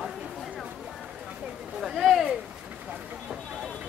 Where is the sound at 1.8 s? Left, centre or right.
Centre.